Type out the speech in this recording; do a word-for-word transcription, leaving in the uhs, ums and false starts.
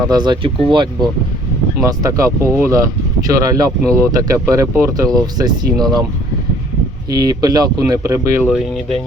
Треба затюкувати, бо у нас така погода. Вчора ляпнуло, таке перепортило все сіно нам. І пиляку не прибило, і ніде.